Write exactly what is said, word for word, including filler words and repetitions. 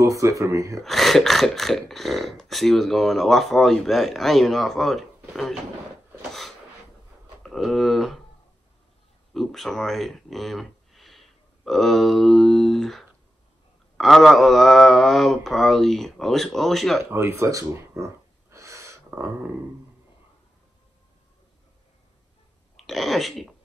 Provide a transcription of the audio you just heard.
A flip for me. Yeah. See what's going on. Oh, I follow you back. I didn't even know I followed you. Uh, oops, I'm right here. You hear me? Uh, I'm not gonna lie. I'm probably. Oh, it's, oh, she got. Oh, you flexible, huh? Um. Damn, she.